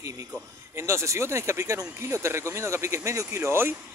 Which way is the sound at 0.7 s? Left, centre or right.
Right.